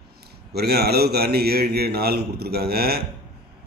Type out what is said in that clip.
பாருங்க, அளவு காரணி 7 4ன்னு கொடுத்துருக்காங்க.